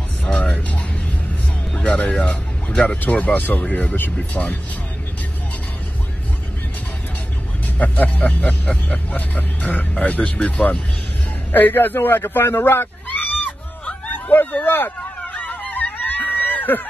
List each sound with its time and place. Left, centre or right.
0.2 s music: left
2.2 s speech: left
7.8 s speech: left
11.5 s speech: left
13.4 s a sound: left
15.0 s a sound: left